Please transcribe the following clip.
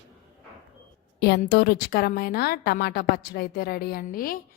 ఎంతో రుచికరమైన టమాటా పచ్చడి అయితే రెడీ అండి.